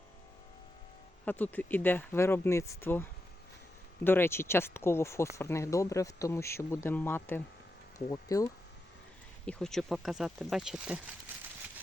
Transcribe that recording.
А тут іде виробництво, до речі, частково фосфорних добрив, тому що будемо мати попіл. І хочу показати, бачите,